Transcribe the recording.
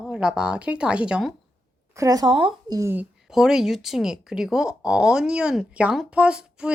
Larva 캐릭터 아시죠? 그래서 이 벌의 유충액 그리고 onion 양파 수프.